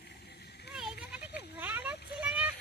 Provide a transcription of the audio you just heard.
এই জায়গাটা কি ভয়ানক ছিল না?